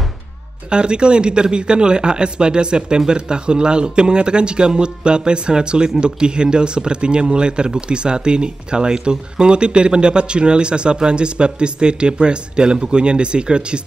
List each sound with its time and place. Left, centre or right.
0.7 s speech: right